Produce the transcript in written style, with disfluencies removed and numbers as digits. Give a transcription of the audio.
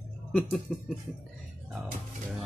Oo.